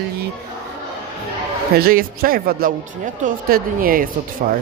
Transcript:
Jeżeli jest przerwa dla ucznia, to wtedy nie jest otwarty.